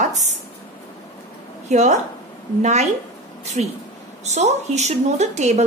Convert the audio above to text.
Here 9, 3. So he should know the table.